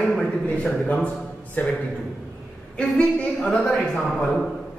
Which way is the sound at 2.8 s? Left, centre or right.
Centre.